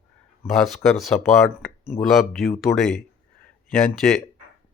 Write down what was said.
भास्कर सपाट, गुलाब जीवतोडे यांचे.